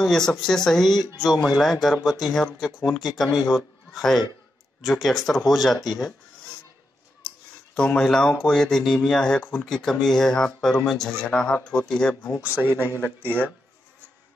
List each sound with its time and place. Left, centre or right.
0.0 s speech: centre
7.2 s speech: centre
12.4 s a man's voice: right
12.8 s speech: left